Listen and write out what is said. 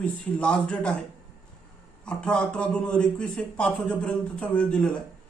ही last date आहे. 18/11/2021 हे 5 वाजेपर्यंतचा वेळ दिलेला आहे.